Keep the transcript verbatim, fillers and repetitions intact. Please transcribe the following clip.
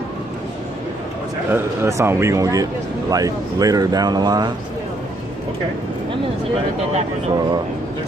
That, that's something we gonna get like later down the line. Okay. I'm gonna take a look at that one. For, uh,